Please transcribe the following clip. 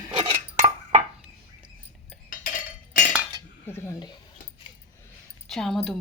ఇదిగోండి చామదుంప.